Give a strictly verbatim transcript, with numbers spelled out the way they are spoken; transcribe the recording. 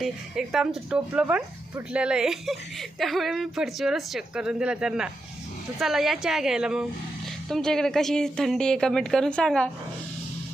एक तर आमचं टोपलं पण फुटलेलं आहे, त्यामुळे मी फरशीवरच चेक करून दिला त्यांना. तर चला या चहा घ्यायला मग. तुमच्या इकडे कशी थंडी आहे कमेंट करून सांगा.